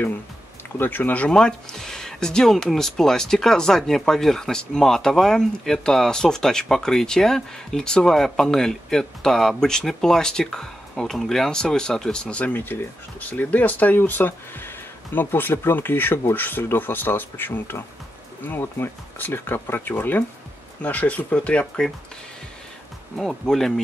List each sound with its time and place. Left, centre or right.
0.7 s speech: left
1.3 s speech: centre
13.2 s speech: left
23.1 s speech: centre